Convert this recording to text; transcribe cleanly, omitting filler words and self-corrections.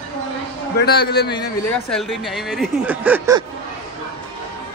बेटा अगले महीने मिलेगा, सैलरी नहीं आई मेरी।